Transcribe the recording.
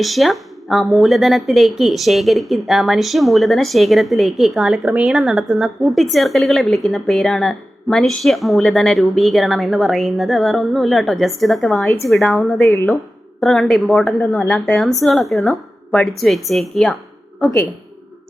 മനുഷ്യ മൂലധനത്തിലേക്ക് മനുഷ്യ മൂലധന ശേഖരത്തിലേക്ക് കാലക്രമേണ നടത്തുന്ന കൂട്ടിച്ചേർക്കലുകളെ വിളിക്കുന്ന പേരാണ് മനുഷ്യ മൂലധന രൂപീകരണം എന്ന് പറയുന്നത്. വേറെ ഒന്നുമില്ല കേട്ടോ, ജസ്റ്റ് ഇതൊക്കെ വായിച്ച് വിടാവുന്നതേ ഉള്ളൂ. അത്ര കണ്ട് ഇമ്പോർട്ടന്റ് ഒന്നുമല്ല. ടേംസുകളൊക്കെ ഒന്ന് പഠിച്ചു വെച്ചേക്കുക. ഓക്കെ.